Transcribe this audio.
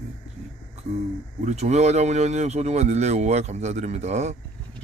우리 조명화 자문위원님 소중한 릴레이 OR 감사드립니다.